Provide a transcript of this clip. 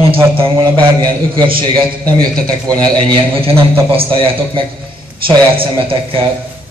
Mondhattam volna bármilyen ökörséget, nem jöttetek volna el ennyien, hogyha nem tapasztaljátok meg saját szemetekkel.